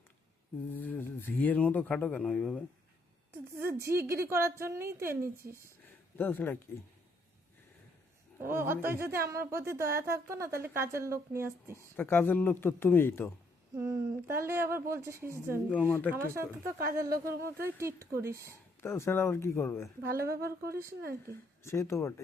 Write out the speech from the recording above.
ঝিয়ের মতো খাটো কেন ওইভাবে? তুই তো ঝিগিরি করার জন্যই তো এনেছিস। তাছাড়া কি? ও অতই যদি আমার প্রতি দয়া থাকতো না, তাহলে কাজের লোক নিয়ে আসতিস। তা কাজের লোক তো তুমিই তো। তাহলে আবার বলছিস কিসের জন্য? আমারটা আমার সাথে তো কাজের লোকের মতোই ট্রিট করিস। তাছাড়া আবার কি করবে? ভালো ব্যবহার করিস নাকি? সে তো বটে।